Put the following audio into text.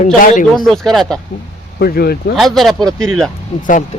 10 दिवस. दोन डोस करा आता. पुढच्या वेळेस ना? हाच जरा परत तिरीला. चालतंय.